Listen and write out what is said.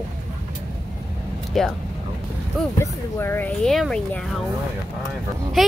Yeah. Ooh, this is where I am right now. Oh, you're fine, bro. Hey.